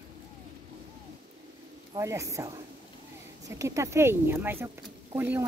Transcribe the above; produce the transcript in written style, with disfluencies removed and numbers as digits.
Olha só. Isso aqui tá feinha, mas eu colhi uma.